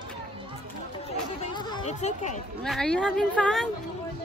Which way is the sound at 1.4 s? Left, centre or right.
Centre.